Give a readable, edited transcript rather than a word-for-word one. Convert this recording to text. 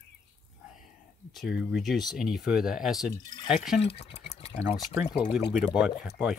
to reduce any further acid action, and I'll sprinkle a little bit of